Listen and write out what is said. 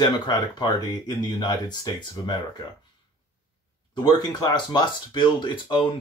Democratic Party in the United States of America. The working class must build its own